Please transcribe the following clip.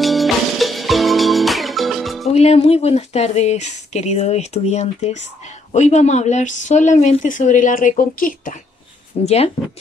Hola, muy buenas tardes, queridos estudiantes. Hoy vamos a hablar solamente sobre la Reconquista, ¿ya?